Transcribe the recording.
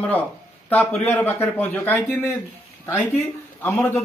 ଆମର ତା ପରିବାର ପାଖରେ ପହଞ୍ଚିବ। କାହିଁକି ଆମର।